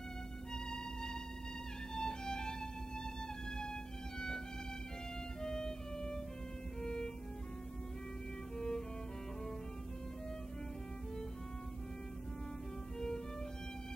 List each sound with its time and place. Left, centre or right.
2.0 s music: centre
5.4 s music: centre
8.5 s music: centre